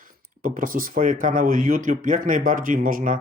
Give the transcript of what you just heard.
Po prostu swoje kanały YouTube jak najbardziej można.